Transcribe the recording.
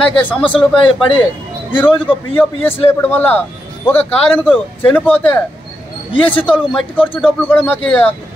అనేక సమస్యలపై పడి ఈ రోజుకు పిఓపిఎస్ లేపడం వల్ల ఒక కార్మికుడు చనిపోతే ఈఎస్సీ తొలుగు మట్టి ఖర్చు డబ్బులు కూడా మాకు.